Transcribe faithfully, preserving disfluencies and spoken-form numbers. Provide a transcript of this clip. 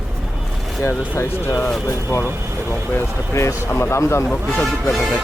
পেঁয়াজের সাইজটা বেশ বড় এবং পেঁয়াজটা ফ্রেশ। আমরা দাম জানবো কৃষক বিক্রেতা থেকে।